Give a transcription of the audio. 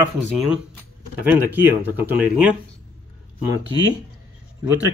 Parafusinho, tá vendo aqui, ó, da cantoneirinha? Uma aqui e outra